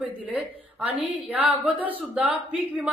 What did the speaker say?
दिले आणि या अगोदर सुद्धा पीक विमा.